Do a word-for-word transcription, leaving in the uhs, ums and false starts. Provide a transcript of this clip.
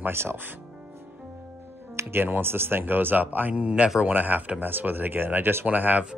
Myself. Again, once this thing goes up, I never want to have to mess with it again. I just want to have